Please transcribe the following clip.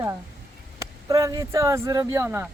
Prawie cała zrobiona.